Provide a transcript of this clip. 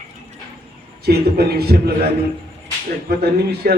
చేతి పని విషయంలో కానీ లేకపోతే అన్ని విషయాలు.